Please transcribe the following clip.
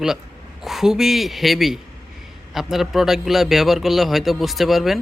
খুবই হেভি। আপনারা প্রোডাক্টগুলো ব্যবহার করলে হয়তো বুঝতে পারবেন।